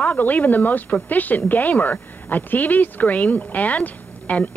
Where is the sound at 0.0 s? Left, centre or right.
Left.